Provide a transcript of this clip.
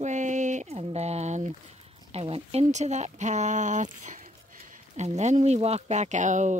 Way, and then I went into that path, and then we walked back out.